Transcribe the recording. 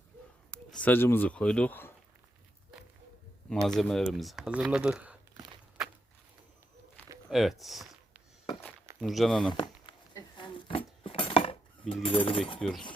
Sacımızı koyduk. Malzemelerimizi hazırladık. Evet. Nurcan Hanım. Efendim. Bilgileri bekliyoruz.